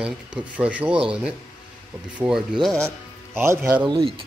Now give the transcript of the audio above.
Put fresh oil in it. But before I do that, I've had a leak.